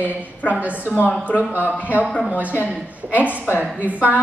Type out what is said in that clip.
From the small group of health promotion experts, we found.